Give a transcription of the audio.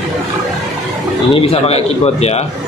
Ini bisa pakai keyboard ya.